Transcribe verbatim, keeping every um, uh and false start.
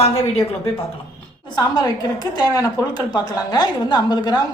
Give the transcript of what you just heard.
வாங்க வீடியோக்குள்ளே போய் பார்க்கலாம். இந்த சாம்பார் வைக்கிறதுக்கு தேவையான பொருட்கள் பார்க்கலாங்க. இது வந்து ஐம்பது கிராம்.